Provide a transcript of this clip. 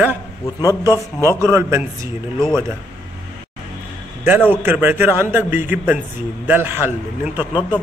ده وتنضف مجرى البنزين اللي هو ده. ده لو الكربراتير عندك بيجيب بنزين، ده الحل ان انت تنضف.